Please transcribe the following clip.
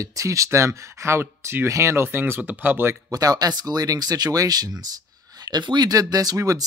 Teach them how to handle things with the public without escalating situations. If we did this, we would